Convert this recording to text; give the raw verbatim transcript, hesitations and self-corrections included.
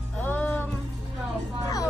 Um, no.